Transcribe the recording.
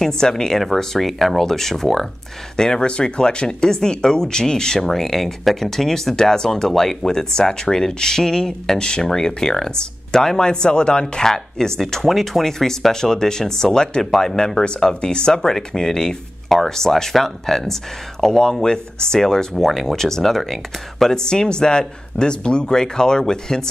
1970 Anniversary Emerald of Chivor. The Anniversary Collection is the OG shimmering ink that continues to dazzle and delight with its saturated, sheeny, and shimmery appearance. Diamine Celadon Cat is the 2023 special edition selected by members of the subreddit community r/fountain pens, along with Sailor's Warning, which is another ink. But it seems that this blue-gray color with hints